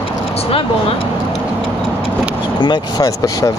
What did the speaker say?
Isso não é bom, né? Como é que faz pra chave?